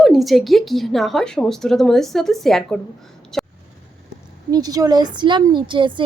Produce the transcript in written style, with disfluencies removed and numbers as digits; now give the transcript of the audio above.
নিচে গিয়ে কি না হয় সমস্তটা তোমাদের সাথে শেয়ার করব। নিচে চলে এসেছিলাম, নিচে এসে।